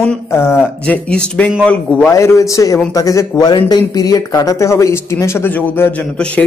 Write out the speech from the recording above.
যে ইস্ট বেঙ্গল গোয়ায় রয়েছে এবং তাকে যে কোয়ারেন্টাইন পিরিয়ড কাটাতে হবে ইস্ট টিমের সাথে যোগ দেওয়ার জন্য, তো সেই।